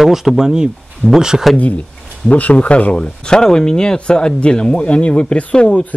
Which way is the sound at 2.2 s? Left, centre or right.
Left.